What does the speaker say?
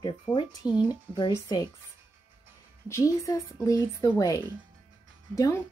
14, verse 6. Jesus leads the way. Don't